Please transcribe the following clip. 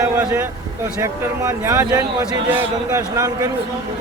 આવ્યા છે. તો સેક્ટરમાં ત્યાં જઈને પછી જે ગંગા સ્નાન કર્યું.